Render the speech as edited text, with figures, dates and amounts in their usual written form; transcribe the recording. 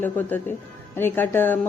होतं ते. आणि एका.